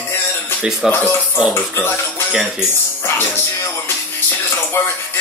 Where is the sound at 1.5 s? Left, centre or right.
Left.